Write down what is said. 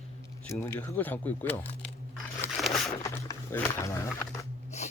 지금 이제 흙을 담고 있고요. 이렇게 담아요.